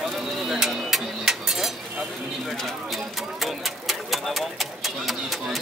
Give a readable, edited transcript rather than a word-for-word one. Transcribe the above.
पहले।